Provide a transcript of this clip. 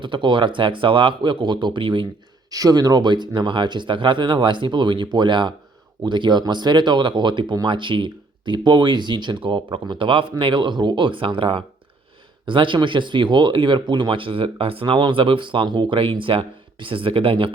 Такого гравця, як Салах, у якого топ-рівень. Що він робить, намагаючись так грати на власній половині поля? У такій атмосфері та у такого типу матчі. Типовий Зінченко, прокоментував Невіл гру Олександра. Значимо, що свій гол Ліверпуль у матчі з Арсеналом забив з флангу українця після закидання.